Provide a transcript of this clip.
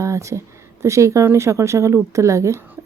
আছে, তো সেই কারণে সকাল সকাল উঠতে লাগে।